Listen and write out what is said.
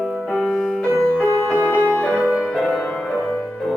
(no speech)